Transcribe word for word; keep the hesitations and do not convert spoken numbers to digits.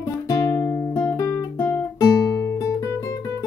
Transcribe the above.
(no speech)